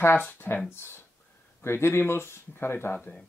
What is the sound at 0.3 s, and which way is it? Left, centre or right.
Speech, left.